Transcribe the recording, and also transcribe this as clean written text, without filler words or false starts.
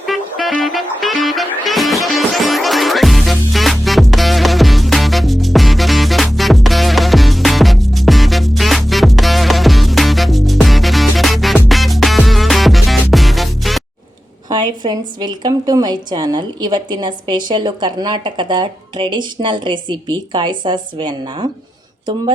Hi friends, welcome to my channel. ಇವತ್ತಿನ special ಕರ್ನಾಟಕದ traditional recipe ಕಾಯಿ ಸಾಸಿವೆ ಅನ್ನ. ತುಂಬ.